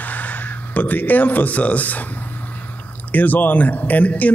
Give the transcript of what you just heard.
But the emphasis is on an